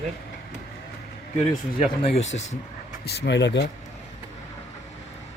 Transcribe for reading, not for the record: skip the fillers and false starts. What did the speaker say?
Görüyorsunuz, yakından göstersin İsmail Aga.